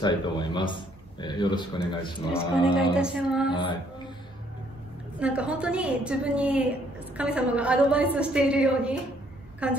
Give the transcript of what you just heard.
たいと思います。よろしくお願いします。よろしくお願いいたします。はい。なんか本当に自分に神様がアドバイスしているように感じ。